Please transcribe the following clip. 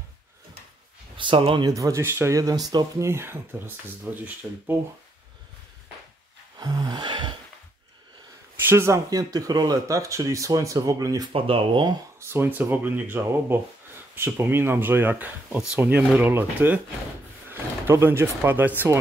W salonie 21 stopni, a teraz jest 20,5. Przy zamkniętych roletach, czyli słońce w ogóle nie wpadało, słońce w ogóle nie grzało, bo przypominam, że jak odsłoniemy rolety, to będzie wpadać słońce.